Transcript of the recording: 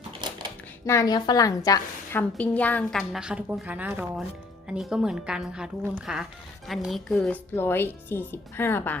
หน้านี้ฝรั่งจะทำปิ้งย่างกันนะคะ ทุกคนค่ะหน้าร้อน อันนี้ก็เหมือนกันค่ะทุกคนค่ะ อันนี้คือ145 บาท